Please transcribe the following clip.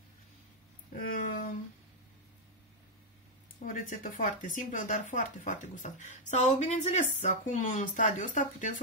O rețetă foarte simplă, dar foarte, foarte gustoasă. Sau, bineînțeles, acum în stadiul ăsta putem să